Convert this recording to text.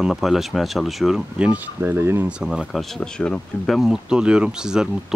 Paylaşmaya çalışıyorum. Yeni kitleyle, yeni insanlarla karşılaşıyorum. Ben mutlu oluyorum, sizler mutlu.